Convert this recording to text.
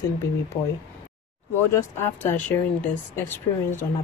Baby boy. Well, just after sharing this experience on her